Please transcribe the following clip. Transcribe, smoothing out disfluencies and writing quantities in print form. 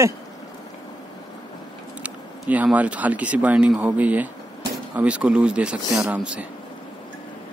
ये हमारी तो हल्की सी बाइंडिंग हो गई है, अब इसको लूज दे सकते हैं आराम से।